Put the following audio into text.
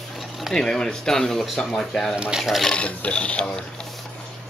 Anyway, when it's done, it'll look something like that. I might try a little bit of different color.